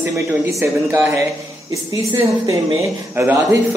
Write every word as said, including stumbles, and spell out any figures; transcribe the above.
में सत्ताईस का है। इस तीसरे हफ्ते में राधे।